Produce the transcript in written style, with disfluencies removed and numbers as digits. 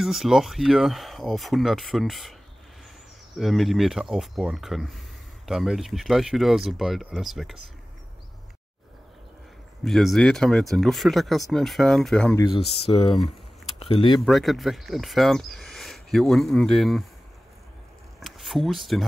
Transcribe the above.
Dieses Loch hier auf 105 mm aufbohren können. Da melde ich mich gleich wieder, sobald alles weg ist. Wie ihr seht, haben wir jetzt den Luftfilterkasten entfernt. Wir haben dieses Relais-Bracket entfernt. Hier unten den Fuß, den